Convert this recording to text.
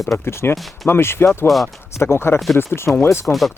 Praktycznie. Mamy światła z taką charakterystyczną łezką, tak.